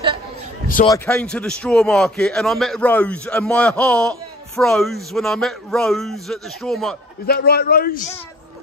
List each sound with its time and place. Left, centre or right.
0.8 s a man's voice: centre
7.2 s a man's voice: left